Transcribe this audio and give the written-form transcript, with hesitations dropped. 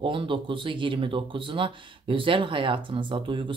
19'u 29'una özel hayatınızda, duygusal